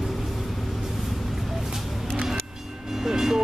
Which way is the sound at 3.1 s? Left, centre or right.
Centre.